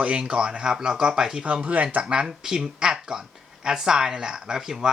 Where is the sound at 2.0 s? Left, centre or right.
Right.